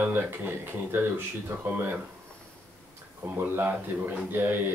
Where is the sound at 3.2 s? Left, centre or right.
Right.